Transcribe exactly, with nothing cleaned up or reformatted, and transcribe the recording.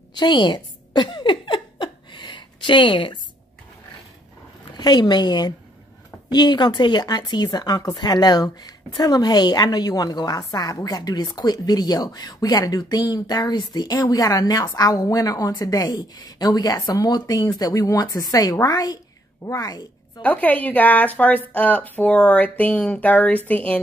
Chance. Chance. Hey, man. You ain't gonna tell your aunties and uncles hello. Tell them, hey, I know you wanna go outside, but we gotta do this quick video. We gotta do Theme Thursday, and we gotta announce our winner on today. And we got some more things that we want to say, right? Right. So, okay, you guys, first up for Theme Thursday in